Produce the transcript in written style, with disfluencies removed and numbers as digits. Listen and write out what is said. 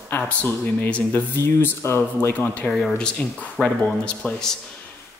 Absolutely amazing. The views of Lake Ontario are just incredible in this place.